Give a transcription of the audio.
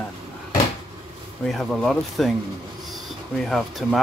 We have a lot of things. We have tomato.